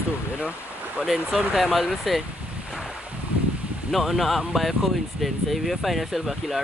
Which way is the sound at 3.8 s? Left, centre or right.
Centre.